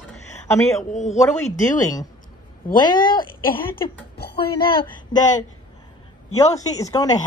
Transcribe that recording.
I mean, what are we doing? Well, I had to point out that Yoshi is going to